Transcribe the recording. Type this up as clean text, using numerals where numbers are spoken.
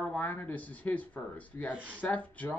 Carolina. This is his first. We got Seth Jones.